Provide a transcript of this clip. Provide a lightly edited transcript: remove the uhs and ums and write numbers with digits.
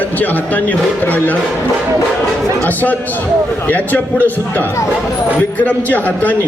हाताने होत राहिला. असाच याच्या पुढे सुद्धा विक्रमच्या हाताने.